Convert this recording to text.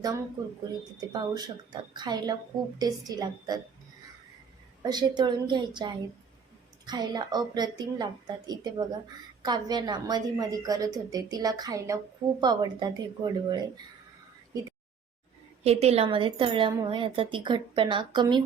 एकदम कुरकुरीत इथे पाहू शकता, खायला खूप टेस्टी लागतात. असे तळून घ्यायचे आहेत, खायला अप्रतिम लागतात. इथे बघा, काव्यांना मधी मधी करत होते, तिला खायला खूप आवडतात हे खोडवळे. हे तेलामध्ये तळल्यामुळे याचा तिखटपणा कमी.